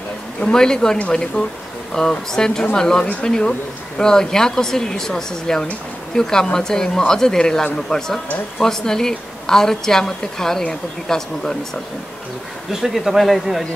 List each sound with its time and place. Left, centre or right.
0.4 s a woman's voice: centre
12.8 s a man's voice: centre